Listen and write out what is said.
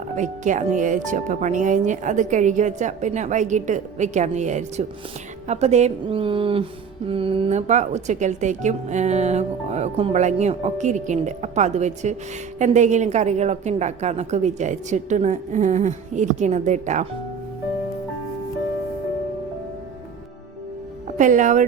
വെക്കാമെന്ന് വിചാരിച്ചു. അപ്പോൾ പണി കഴിഞ്ഞ് അത് കഴുകി വെച്ചാൽ പിന്നെ വൈകിട്ട് വെക്കാമെന്ന് വിചാരിച്ചു. അപ്പോൾ ദേ ഇന്നിപ്പോൾ ഉച്ചക്കലത്തേക്കും കുമ്പളങ്ങയും ഒക്കെ ഇരിക്കുന്നുണ്ട്. അപ്പോൾ അത് വെച്ച് എന്തെങ്കിലും കറികളൊക്കെ ഉണ്ടാക്കാമെന്നൊക്കെ വിചാരിച്ചിട്ടാണ് ഇരിക്കണത് കേട്ടോ. അപ്പോൾ എല്ലാവരും.